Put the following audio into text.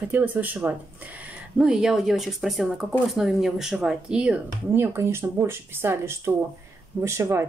Хотелось вышивать. Ну и я у девочек спросила, на какой основе мне вышивать. И мне, конечно, больше писали, что вышивать.